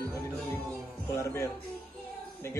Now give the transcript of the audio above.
Polar bear.